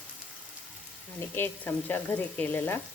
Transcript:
आणि 1 चमचा घरी केलेला.